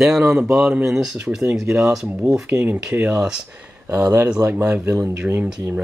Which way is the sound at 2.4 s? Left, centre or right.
Right.